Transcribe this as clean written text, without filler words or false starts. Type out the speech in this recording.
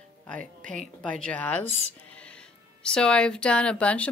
I paint by Jazz. So I've done a bunch of